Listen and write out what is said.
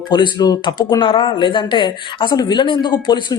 పోలీసులు తప్పుకున్నారా, లేదంటే అసలు వీళ్ళని ఎందుకు పోలీసులు